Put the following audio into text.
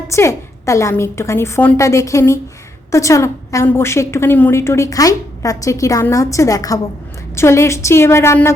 হচ্ছে, তাহলে আমি একটুখানি ফোনটা দেখে নিই। তো চলো এখন বসে একটুখানি মুড়ি টুড়ি খাই, রাত্রে কি রান্না হচ্ছে দেখাবো। চলে এসছি এবার রান্না।